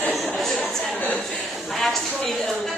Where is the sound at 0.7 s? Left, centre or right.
Centre.